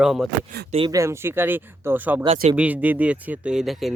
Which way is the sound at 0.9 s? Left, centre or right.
Right.